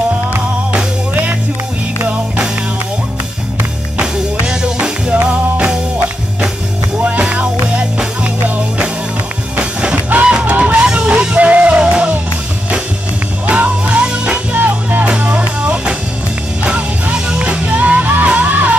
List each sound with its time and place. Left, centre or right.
4.0 s music: centre
5.1 s music: right
7.0 s music: right
9.6 s music: right
13.5 s music: right
15.0 s music: right